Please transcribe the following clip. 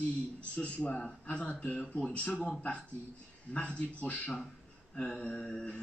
Ce soir à 20h pour une seconde partie, mardi prochain.